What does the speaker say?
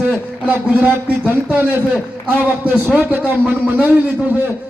અને ગુજરાતની જનતાને છે આ વખતે 100% મન મનાવી લીધું છે.